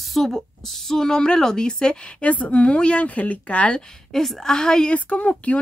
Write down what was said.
Su nombre lo dice, es muy angelical, es, ay, es como que